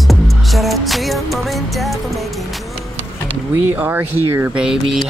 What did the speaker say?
Shout out to your mom and dad for making you. And we are here, baby.